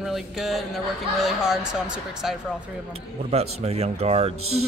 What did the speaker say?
Really good, and they're working really hard, so I'm super excited for all three of them. What about some of the young guards?